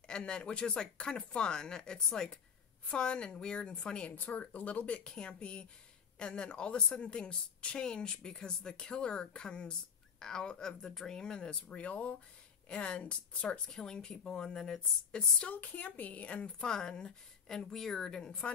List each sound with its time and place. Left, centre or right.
0.1 s a woman's voice: centre
5.0 s a woman's voice: centre
10.7 s speech: centre
11.1 s a woman's voice: centre
13.7 s speech: centre
15.5 s a woman's voice: left
16.4 s speech: centre